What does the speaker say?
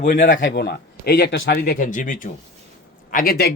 বইনেরা খাইবো না। এই যে একটা শাড়ি দেখেন জিমিচু, আগে দেখ।